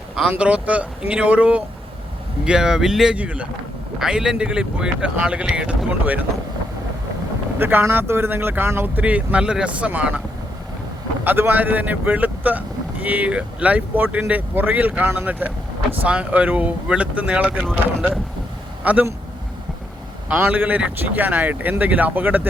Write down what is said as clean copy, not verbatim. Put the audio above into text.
ആന്ത്രോത്ത്, ഇങ്ങനെ ഓരോ വില്ലേജുകൾ, ഐലൻഡുകളിൽ പോയിട്ട് ആളുകളെ എടുത്തുകൊണ്ട് വരുന്നു. ഇത് കാണാത്തവർ നിങ്ങൾ കാണണം, ഒത്തിരി നല്ല രസമാണ്. അതുമാതിരി തന്നെ വെളുത്ത ഈ ലൈഫ് ബോട്ടിന്റെ പുറകിൽ കാണുന്ന ഒരു വെളുത്ത നീളത്തിലുള്ളതുണ്ട്. അതും ആളുകളെ രക്ഷിക്കാനായിട്ട് എന്തെങ്കിലും അപകടത്തിൽ.